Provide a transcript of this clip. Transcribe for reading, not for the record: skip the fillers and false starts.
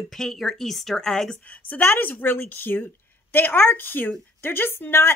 Paint your Easter eggs. So that is really cute. They are cute. They're just not